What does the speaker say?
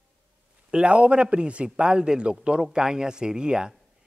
La obra principal del doctor Ocaña sería